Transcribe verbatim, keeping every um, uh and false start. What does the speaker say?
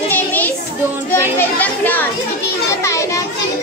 Name is Don't Don't Waste the Prawn. It is a pineapple.